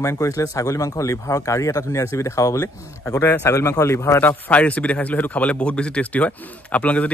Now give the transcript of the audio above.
Comment কৰিছিলে ছাগলী মাংস লিভাৰৰ কাৰী এটা ধুনীয়া ৰেচিপি দেখাব বুলি। আগতে ছাগলী মাংসৰ লিভাৰৰ এটা ফ্ৰাই ৰেচিপি দেখাইছিলোঁ, সেইটো খাবলৈ বহুত বেছি টেষ্টি হয়। আপোনালোকে যদি